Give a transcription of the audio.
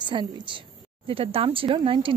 Sandwich, যেটার দাম ছিল 99।